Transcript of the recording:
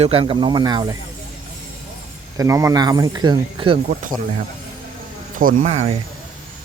ดียวกันกับน้องมะนาวเลย แต่น้องมะนาวมันเครื่องโคตรทนเลยครับ ทนมากเลย